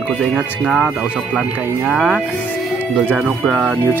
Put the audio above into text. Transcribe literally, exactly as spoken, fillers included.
Ko jainga chinga dausa plan kainga gilja nok new.